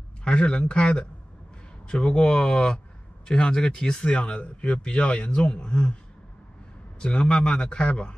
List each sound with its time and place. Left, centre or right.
0.2 s speech: left
7.2 s speech: left